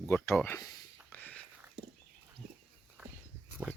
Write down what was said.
ગોઠવવા.